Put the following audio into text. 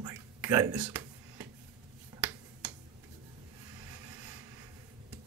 My goodness.